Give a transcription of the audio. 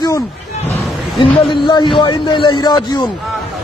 ইন্না লিল্লাহি ওয়া ইন্না ইলাইহি রাজিউন।